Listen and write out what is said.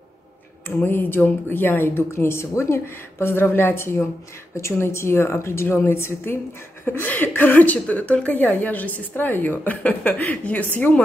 Мы идем, я иду к ней сегодня поздравлять ее. Хочу найти определенные цветы. Короче, только я же сестра ее. С юмором.